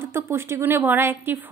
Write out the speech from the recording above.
তো পুষ্টিগুণে ভরা একটি।